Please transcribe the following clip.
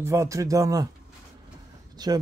2-3 dana će.